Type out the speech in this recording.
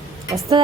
వస్తుందా?